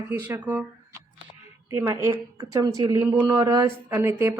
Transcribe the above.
નાખી શકો. તેમાં 1 ચમચી લીંબુનો રસ અને તે.